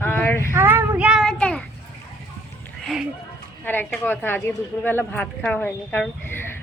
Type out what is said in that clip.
আর একটা কথা, আজকে দুপুরবেলা ভাত খাওয়া হয়নি, কারণ